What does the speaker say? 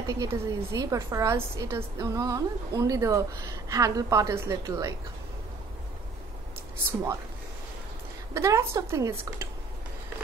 I think it is easy, but for us it is, no, only the handle part is little like small, but the rest of thing is good.